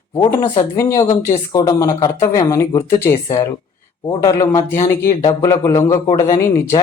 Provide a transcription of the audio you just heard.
ఓటును సద్వినియోగం చేసుకోవడం మన కర్తవ్యమని గుర్తు చేశారు. ఓటర్లు మద్యానికి, డబ్బులకు లొంగకూడదని,